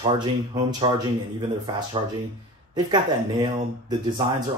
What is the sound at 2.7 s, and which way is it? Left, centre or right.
Speech, centre.